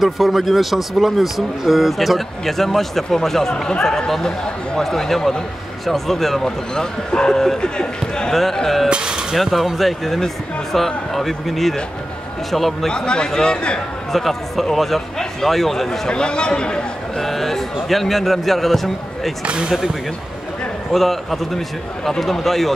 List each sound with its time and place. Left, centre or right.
0.0 s speech: centre
8.8 s a sound: centre
9.3 s speech: centre
12.9 s speech: centre
14.1 s speech: centre
17.2 s speech: centre